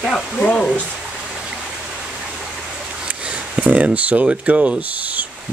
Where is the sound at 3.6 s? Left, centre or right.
Right.